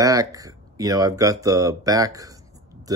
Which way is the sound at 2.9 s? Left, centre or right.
Centre.